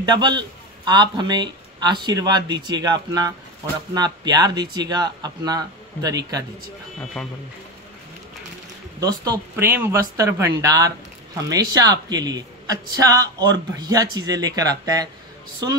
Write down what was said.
Double आप हमें आशीर्वाद दीजिएगा अपना, और अपना प्यार दीजिएगा, अपना तरीका दीजिएगा। दोस्तों प्रेम वस्त्र भंडार हमेशा आपके लिए अच्छा और बढ़िया चीजें लेकर आता है। सुंदर।